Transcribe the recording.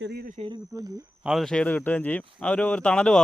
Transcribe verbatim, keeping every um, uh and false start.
ചെറിയൊരു ഷെയ്ഡ് കിട്ടുകയും ചെയ്യും. ആ ഒരു ഷെയ്ഡ് കിട്ടുകയും ചെയ്യും. ആ ഒരു ഒരു തണലും.